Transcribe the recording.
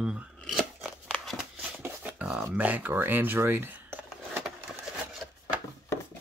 Mac or Android.